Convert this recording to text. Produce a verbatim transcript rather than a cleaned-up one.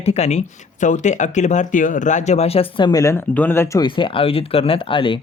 ठिकाणी चौथे अखिल भारतीय राज्यभाषा संमेलन दोन हजार चोवीस हे आयोजित करण्यात आले.